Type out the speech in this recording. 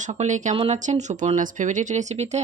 সকলেই কেমন আছেন? সুপর্ণাস ফেভারিট রেসিপিতে।